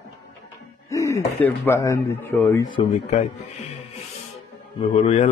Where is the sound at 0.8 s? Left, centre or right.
Centre.